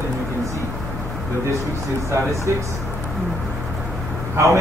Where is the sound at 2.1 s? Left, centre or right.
Right.